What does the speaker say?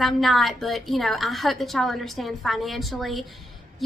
I'm not, but you know, I hope that y'all understand financially.